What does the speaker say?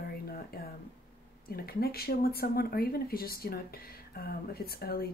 In a connection with someone, or even if you just, you know, if it's early